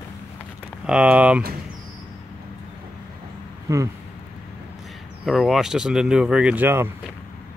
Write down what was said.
Whoever washed this one didn't do a very good job.